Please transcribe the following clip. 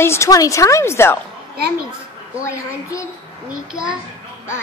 He's 20 times, though. That means boy 100, Rika.